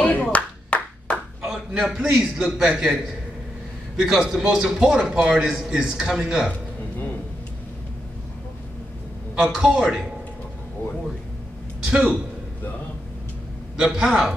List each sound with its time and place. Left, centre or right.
0.0 s clapping: left
1.4 s a man's voice: centre
9.3 s a man's voice: centre
11.8 s a man's voice: centre
13.7 s a man's voice: centre